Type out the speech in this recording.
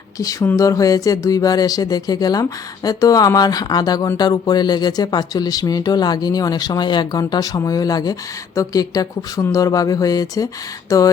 কি সুন্দর হয়েছে, দুইবার এসে দেখে গেলাম। তো আমার আধা ঘন্টার উপরে লেগেছে, 45 মিনিটও লাগেনি, অনেক সময় 1 ঘন্টা সময়ও লাগে। তো কেকটা খুব সুন্দরভাবে হয়েছে। তো।